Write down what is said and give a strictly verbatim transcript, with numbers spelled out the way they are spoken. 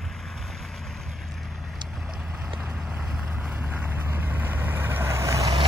(no speech)